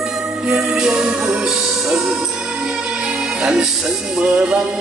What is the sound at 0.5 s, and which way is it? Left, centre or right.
Music, centre.